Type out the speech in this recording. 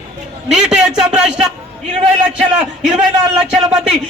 NEET exam రాసిన 20 లక్షల 24 లక్షల మంది.